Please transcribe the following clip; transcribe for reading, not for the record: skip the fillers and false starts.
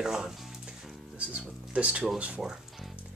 On. This is what this tool is for.